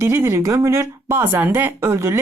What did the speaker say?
Diri diri gömülür, bazen de öldürülebilir.